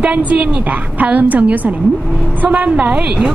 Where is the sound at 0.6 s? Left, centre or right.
Right.